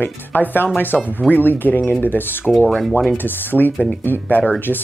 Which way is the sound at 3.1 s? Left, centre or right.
Left.